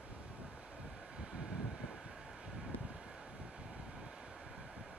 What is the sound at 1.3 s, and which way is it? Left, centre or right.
Vehicle, centre.